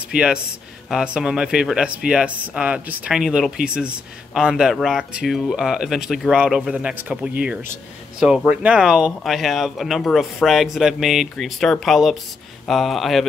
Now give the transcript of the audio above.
SPS, some of my favorite SPS, just tiny little pieces on that rock to eventually grow out over the next couple years. So right now I have a number of frags that I've made, green star polyps. I have a